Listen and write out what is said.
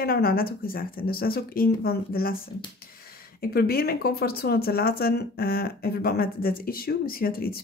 Dat we nou net ook gezegd hebben. Dus dat is ook een van de lessen. Ik probeer mijn comfortzone te laten in verband met dit issue. Misschien dat er iets